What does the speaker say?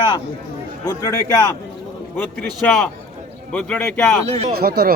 32 টাকা, 3200, 32 টাকা। 17।